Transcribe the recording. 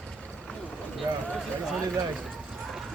Yeah, that's what it like.